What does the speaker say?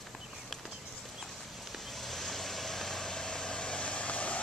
(no speech)